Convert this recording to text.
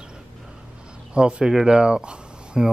All figured out.